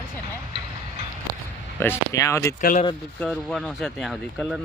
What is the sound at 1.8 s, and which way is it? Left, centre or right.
Speech, centre.